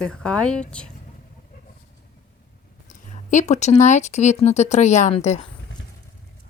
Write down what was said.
Висихають і починають квітнути троянди.